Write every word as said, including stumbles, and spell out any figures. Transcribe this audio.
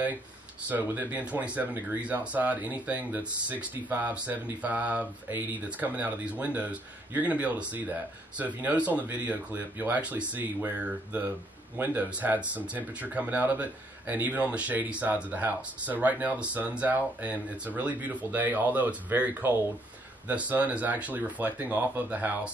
So with it being twenty-seven degrees outside, anything that's sixty-five, seventy-five, eighty that's coming out of these windows, you're gonna be able to see that. So if you notice on the video clip, you'll actually see where the windows had some temperature coming out of it, and even on the shady sides of the house. So right now the sun's out and it's a really beautiful day, although it's very cold. The sun is actually reflecting off of the house.